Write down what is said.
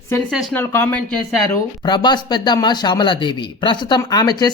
Sensational comment చేశారు ప్రభాస్ పెద్దమ్మ శ్యామలాదేవి. ప్రస్తుతం ఆమె చేసిన